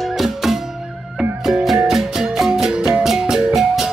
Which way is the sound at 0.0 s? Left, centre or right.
Centre.